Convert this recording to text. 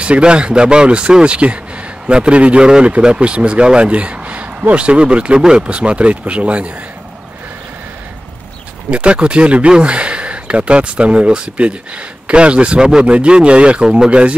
Всегда добавлю ссылочки на 3 видеоролика, допустим, из Голландии. Можете выбрать любое, посмотреть по желанию. И так вот я любил кататься там на велосипеде. Каждый свободный день я ехал в магазин.